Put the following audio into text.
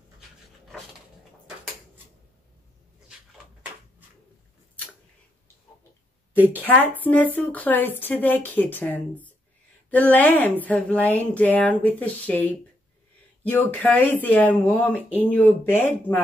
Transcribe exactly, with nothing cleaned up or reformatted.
The cats nestle close to their kittens. The lambs have lain down with the sheep. You're cozy and warm in your bed, my